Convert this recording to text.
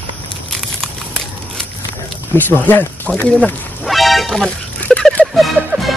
Mismo, yan. Konti na lang. Ito man.